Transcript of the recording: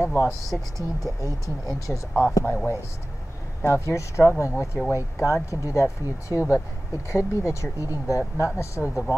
I've lost 16 to 18 inches off my waist. Now, if you're struggling with your weight, God can do that for you too, but it could be that you're eating not necessarily the wrong